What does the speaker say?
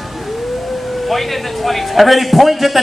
Point at the 2020. Everybody point at the